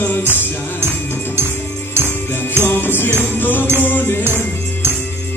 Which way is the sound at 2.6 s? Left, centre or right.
Left.